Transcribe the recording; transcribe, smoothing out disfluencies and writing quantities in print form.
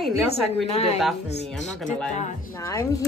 Nail tech really did that for me. I'm not gonna lie. Nah, I'm